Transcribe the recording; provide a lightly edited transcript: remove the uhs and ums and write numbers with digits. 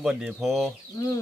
ဘဒ့ဖိ.